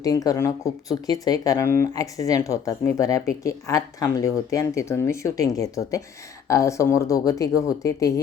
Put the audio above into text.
Shooting करणं खूप चुकीचं आहे, कारण ॲक्सिडेंट होतात. मी बऱ्यापैकी आत थांबले होते आणि तिथून मी शूटिंग घेत होते. समोर दोघं तिघं होते, तेही.